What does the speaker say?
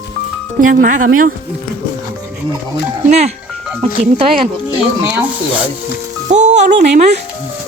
ยังหมากับแมว แน่ มากิ๋นตวยกั๋น นี่แมว โอ้ เอาลูกไหนมา